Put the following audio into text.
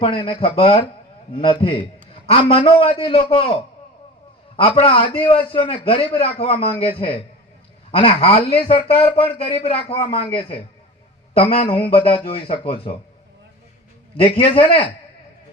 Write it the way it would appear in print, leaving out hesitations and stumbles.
પણ એને ખબર નથી. આ મનુવાદી લોકો આપણા આદિવાસીઓને ગરીબ રાખવા માંગે છે અને હાલની સરકાર પણ ગરીબ રાખવા માંગે છે. તમે ને હું બધા જોઈ શકો છો, દેખીએ છે ને?